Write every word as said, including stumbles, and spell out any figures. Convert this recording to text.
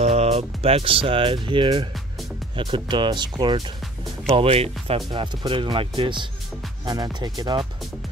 Uh, back side here, I could uh, squirt. Oh wait, if I have to put it in like this and then take it up.